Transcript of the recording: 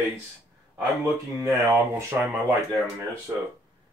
I'm looking now. I'm going to shine my light down in there. So.